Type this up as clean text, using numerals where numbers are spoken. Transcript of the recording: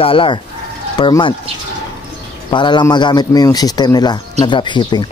Per month para lang magamit mo yung system nila na dropshipping.